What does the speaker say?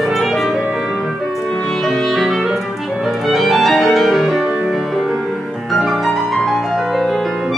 (no speech)